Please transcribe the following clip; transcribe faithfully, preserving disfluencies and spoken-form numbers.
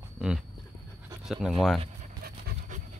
Ừ. Rất là ngoan.